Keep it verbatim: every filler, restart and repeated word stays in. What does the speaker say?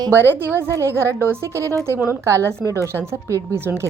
बरेच दिवस झाले घरात डोसे केले नव्हते, म्हणून कालच मी डोशांचं पीठ भिजून घेतलं.